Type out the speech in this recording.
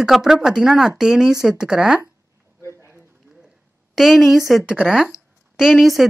அதுக்கப்புறம் பார்த்தீங்கன்னா நான் தேனையும் சேர்த்துக்கிறேன். தேனையும்.